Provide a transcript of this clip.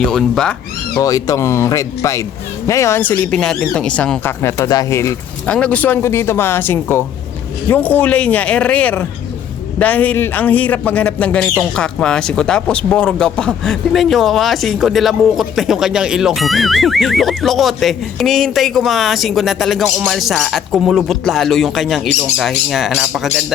Yun ba? O itong red pied. Ngayon, silipin natin tong isang cock na to dahil ang nagustuhan ko dito, mga singko, yung kulay niya eh rare. Dahil ang hirap maghanap ng ganitong cock, mga singko. Tapos borga pa. Tingnan nyo, mga singko, nilamukot na yung kanyang ilong. Lukot-lukot eh. Hinihintay ko, mga singko, na talagang umalsa at kumulubot lalo yung kanyang ilong dahil nga napakaganda.